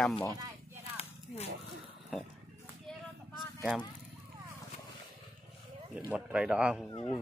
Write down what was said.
កម្មហ្មង កម្មយកមាត់ត្រីដល់អូ។